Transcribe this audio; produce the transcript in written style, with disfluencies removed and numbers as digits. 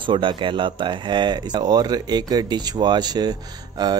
Soda कहलाता है। और एक डिश वॉश।